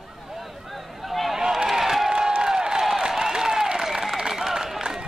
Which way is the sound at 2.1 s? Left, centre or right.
Right.